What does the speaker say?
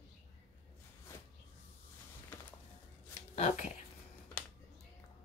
Okay.